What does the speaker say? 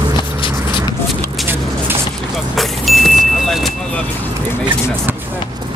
I like it. I love it. Hey, mate, you're not.